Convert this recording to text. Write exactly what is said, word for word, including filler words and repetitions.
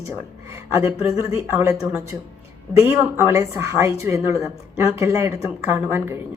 അവൾ. അത് പ്രകൃതി അവളെ തുണച്ചു, ദൈവം അവളെ സഹായിച്ചു എന്നുള്ളത് ഞങ്ങൾക്കെല്ലായിടത്തും കാണുവാൻ കഴിഞ്ഞു.